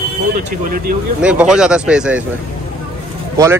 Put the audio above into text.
बहुत अच्छी क्वालिटी होगी। नहीं, बहुत ज़्यादा स्पेस है इसमें, क्वालिटी।